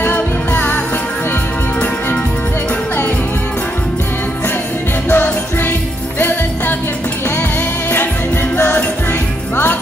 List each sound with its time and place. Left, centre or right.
0.0 s music: left
5.1 s music: left